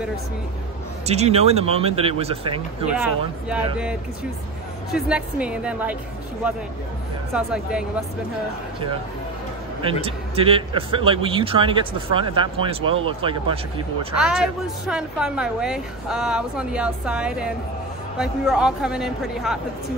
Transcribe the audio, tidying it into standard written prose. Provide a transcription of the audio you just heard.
Bittersweet. Did you know in the moment that it was Athing who had fallen? Yeah, I did, because she was next to me, and then like she wasn't. So I was like, dang, it must have been her. Yeah. And did it affect, like, were you trying to get to the front at that point as well? It looked like a bunch of people were trying to. I was trying to find my way. I was on the outside, and like we were all coming in pretty hot for the